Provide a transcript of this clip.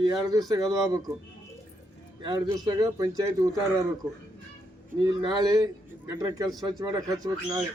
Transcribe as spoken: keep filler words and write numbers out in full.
ಎರಡು ದಿವ್ಸದಾಗ ಅದು ಆಗ್ಬೇಕು. ಎರಡು ದಿವ್ಸದಾಗ ಪಂಚಾಯತಿ ಉತ್ತಾರ ಆಗ್ಬೇಕು. ನೀ ಇಲ್ಲಿ ನಾಳೆ ಗಟ್ರ ಕೆಲಸ ಸ್ವಚ್ಛ ಮಾಡಕ್ಕೆ ಹಚ್ಬೇಕು ನಾಳೆ.